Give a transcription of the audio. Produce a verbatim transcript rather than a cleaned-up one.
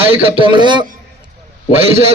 నాయకత్వంలో వైజాగ్.